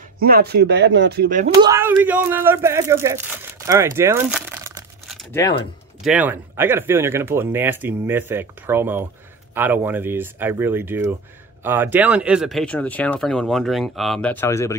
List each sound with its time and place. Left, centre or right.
0.2 s speech: right
1.6 s speech: centre